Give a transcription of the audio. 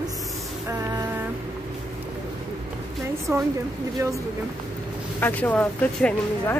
Neyse son gün. Gidiyoruz bugün. Akşam 6'da trenimiz var.